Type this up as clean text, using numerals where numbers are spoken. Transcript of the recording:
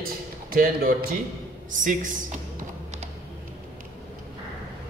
10.6.